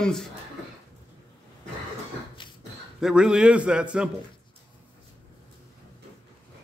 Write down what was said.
It really is that simple.